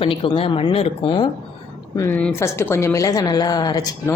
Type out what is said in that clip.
பண்ணிக்கோங்க, மண் இருக்கும். ஃபஸ்ட்டு கொஞ்சம் மிளகை நல்லா அரைச்சிக்கணும்.